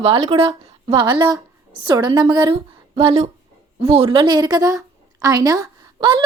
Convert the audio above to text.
వాళ్ళు కూడా వాళ్ళ చూడండి అమ్మగారు, వాళ్ళు ఊర్లో లేరు కదా, అయినా వాళ్ళు.